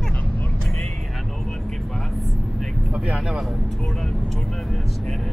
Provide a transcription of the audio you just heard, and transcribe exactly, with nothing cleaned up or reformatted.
Hamburg में नहीं, Hanover के पास एक अभी आने वाला है। थोड़ा छोटा शहर है।